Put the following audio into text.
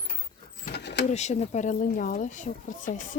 Кури ще не перелиняли, ще в процесі.